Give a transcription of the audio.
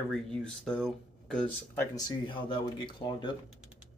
Every use though, because I can see how that would get clogged up.